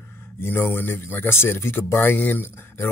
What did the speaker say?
You know, and if, like I said, if he could buy in that